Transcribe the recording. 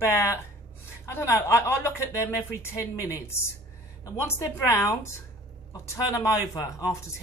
About, I don't know, I look at them every 10 minutes. And once they're browned, I'll turn them over after